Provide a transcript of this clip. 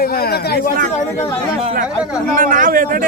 20 लाख. नाव येतं.